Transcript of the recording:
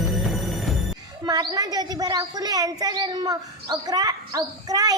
महात्मा ज्योतिबाराव फुले यांचा जन्म 11 11.